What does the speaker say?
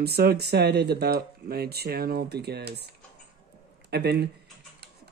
I'm so excited about my channel because I've been